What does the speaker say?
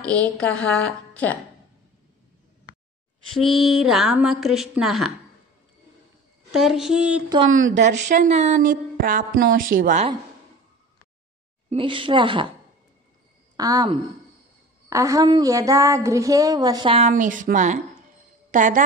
एकः च। श्रीरामकृष्णः: तर्हि त्वं दर्शनानि प्राप्नोषि वा? मिश्रः: आम्, अहं यदा गृहे वसामि स्म तदा।